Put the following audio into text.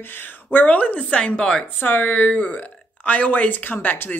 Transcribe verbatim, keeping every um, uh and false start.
We're all in the same boat. So I always come back to this.